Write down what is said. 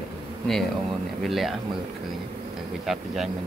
នេះបងប្អូននេះវាលាក់មើលអត់ឃើញតែប្រយ័ត្នប្រយែងមែន។